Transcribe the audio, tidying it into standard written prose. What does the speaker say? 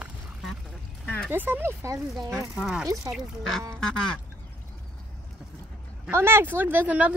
There's so many feathers there. Whose feathers is that? Oh, Max, look, there's another.